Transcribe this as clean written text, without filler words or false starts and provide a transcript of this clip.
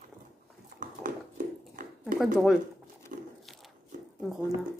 Encore drôle. Rona.